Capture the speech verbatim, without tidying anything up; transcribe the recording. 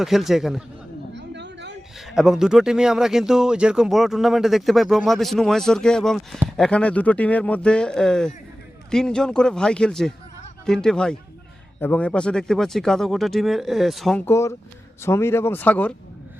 খেলছে এখানে। এবং দুটো টিমই আমরা কিন্তু যেরকম বড় টুর্নামেন্টে দেখতে পাই ব্রহ্মা বিষ্ণু মহেশ্বরকে, এবং এখানে দুটো টিমের মধ্যে আহ, তিনজন করে ভাই খেলছে, তিনটে ভাই। এবং এপাশে দেখতে পাচ্ছি কাদোকোটা টিমের আহ, শঙ্কর, সমীর এবং সাগর।